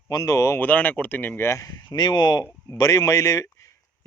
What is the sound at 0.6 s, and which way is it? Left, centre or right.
Speech, left.